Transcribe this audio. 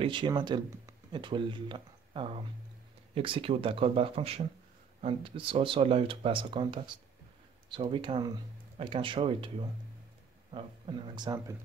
Each element, it will execute the callback function, and it's also allow you to pass a context. So I can show it to you in an example.